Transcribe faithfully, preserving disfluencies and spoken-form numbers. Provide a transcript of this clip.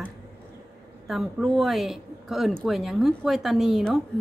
ตำกล้วยเขาเอิ่นกล้วยหยังฮึกล้วยตานีเนาะ